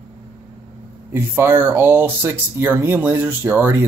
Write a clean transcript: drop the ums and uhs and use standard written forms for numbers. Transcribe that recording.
If you fire all 6 ERmium lasers, you're already